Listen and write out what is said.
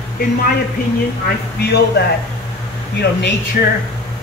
In my opinion, I feel that, you know, nature